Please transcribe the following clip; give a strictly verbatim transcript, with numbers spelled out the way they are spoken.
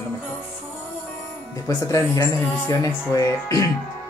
Lo mejor. Después otra de mis grandes bendiciones fue